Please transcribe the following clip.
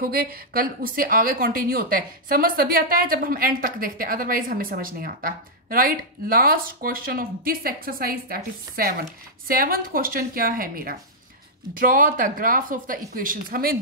देखोगे कल उससे आगे कंटिन्यू होता है। समझ तभी आता है जब हम एंड तक देखते हैं, अदरवाइज हमें समझ नहीं आता, right. Last question of this exercise that is 7। Seventh question क्या है मेरा? Draw the graphs of the equations. हमें